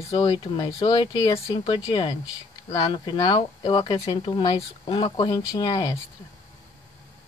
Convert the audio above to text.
8 mais 8 e assim por diante. Lá no final eu acrescento mais uma correntinha extra.